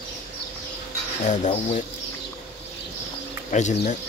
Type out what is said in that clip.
هذا هو عجلنا.